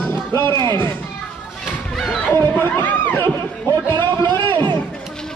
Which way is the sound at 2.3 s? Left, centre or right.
Left.